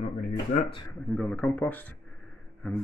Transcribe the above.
I'm not going to use that. I can go on the compost and